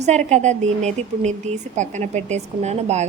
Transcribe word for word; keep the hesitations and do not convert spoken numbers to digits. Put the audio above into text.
చూసారు కదా, దీన్ని అయితే ఇప్పుడు నేను తీసి పక్కన పెట్టేసుకున్నాను. బాగా.